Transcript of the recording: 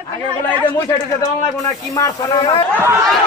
আগে গুলা এই যে মুইসা টুইসা দেওয়ান লাগবো না, কি মারছো না।